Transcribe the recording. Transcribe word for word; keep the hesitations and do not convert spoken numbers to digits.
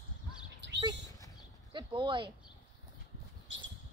Free. Good boy.